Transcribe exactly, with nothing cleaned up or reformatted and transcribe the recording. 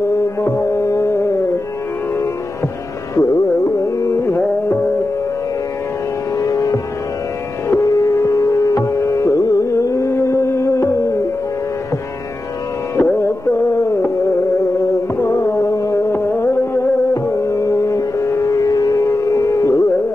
Ma.